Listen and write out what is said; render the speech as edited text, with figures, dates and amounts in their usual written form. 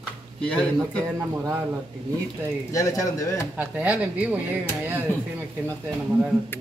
Que ya no quede enamorada la Tinita y ya le echaron de ver. Hasta allá en vivo llegan allá a decirme que no te enamorada la Tinita.